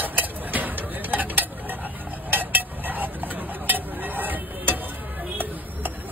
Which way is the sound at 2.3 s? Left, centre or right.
Right.